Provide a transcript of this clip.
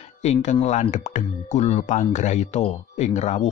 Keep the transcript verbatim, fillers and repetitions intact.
ingkang landhep dengkul panggraita ing rawuh.